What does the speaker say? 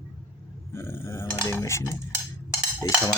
আমার এই মেশিনে এই সামান।